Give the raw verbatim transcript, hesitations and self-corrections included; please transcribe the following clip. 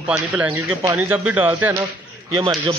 पानी पिलाएंगे, क्योंकि पानी जब भी डालते हैं ना, ये हमारी जो।